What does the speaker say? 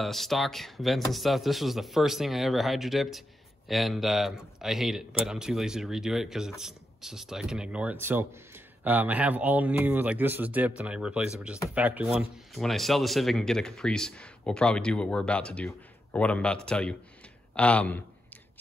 Stock vents and stuff. This was the first thing I ever hydrodipped, and I hate it, but I'm too lazy to redo it because it's just, I can ignore it. So I have all new, like this was dipped and I replaced it with just the factory one. When I sell the Civic and get a Caprice, we'll probably do what we're about to do, or what I'm about to tell you.